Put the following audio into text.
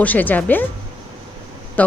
বসে যাবে।